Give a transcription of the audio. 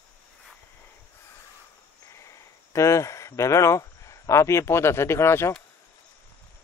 तो भै बहनों, आप ये पौधा थे दिखणा छो।